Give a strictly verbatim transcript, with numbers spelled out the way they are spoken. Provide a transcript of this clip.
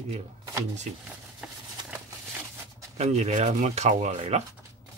呢條天線，跟住你咁樣扣落嚟啦。